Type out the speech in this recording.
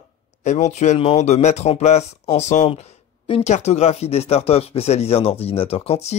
éventuellement de mettre en place ensemble une cartographie des startups spécialisées en ordinateur quantique.